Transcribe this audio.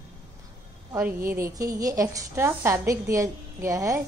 और ये देखिए, ये एक्स्ट्रा फैब्रिक दिया गया है।